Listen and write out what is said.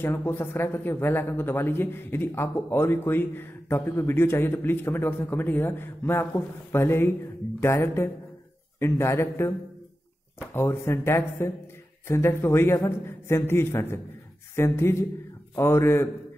Channel को subscribe करके bell icon को दबा लीजिए। यदि आपको और भी कोई टॉपिक पे वीडियो चाहिए तो please comment box में कमेंट कीजिएगा। मैं आपको पहले ही डायरेक्ट, इनडायरेक्ट और सिंटैक्स तो हो ही गया फ्रेंड्स, सिंथीज फ्रेंड्स, सिंथीज और।